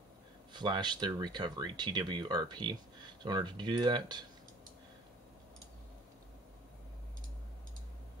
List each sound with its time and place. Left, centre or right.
0.5 s speech: centre